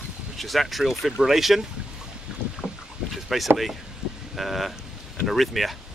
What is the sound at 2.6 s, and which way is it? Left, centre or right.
Boat, left.